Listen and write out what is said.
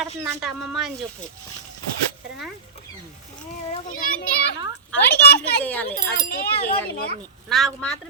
పడుతుందంట అమ్మమ్మ అని చెప్పు, సరేనా? మనం అటు కంప్లీట్ చేయాలి, అటు పూర్తి చేయాలి ఇవన్నీ. నాకు మాత్రం.